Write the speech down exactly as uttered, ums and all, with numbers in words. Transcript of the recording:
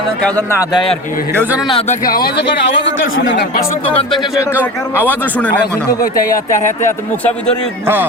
কেউ যেন না দেয় আর কি। কেউ যেন না দেখে, আওয়াজও করে, আওয়াজও কেউ শুনে না। পাশের দোকান থেকে সে কেউ আওয়াজও শুনে না মনে হয়। তার হাতে মুখ চাবি ধরি। হ্যাঁ।